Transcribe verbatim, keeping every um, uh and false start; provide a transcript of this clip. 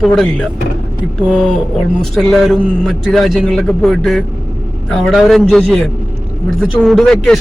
ഇവിടെ ഇല്ല. ഇപ്പോൾ ഓൾമോസ്റ്റ് എല്ലാവരും മറ്റ് രാജ്യങ്ങളിലൊക്കെ പോയിട്ട് അവിടെ അവർ എൻജോയ് ചെയ്യാൻ. ഇവിടുത്തെ ചൂട് വെക്കേഷൻ.